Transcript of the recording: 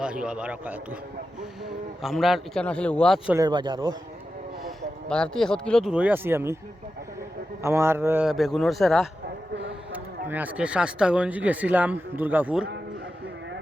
ওয়া বারাকাতুহু। আমরা এখানে আসলে ওয়াজ চলের বাজারও, বাজার থেকে 1 কিলো দূরই আছি আমি। আমার বেগুনের সেরা। আমি আজকে শায়েস্তাগঞ্জ গেছিলাম দুর্গাপুর।